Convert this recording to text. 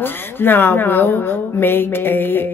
Now I will make a